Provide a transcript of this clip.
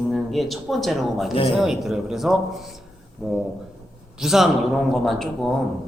있는 게 첫 번째라고 많이 생각이 들어요. 그래서 뭐 부상 이런 것만 조금.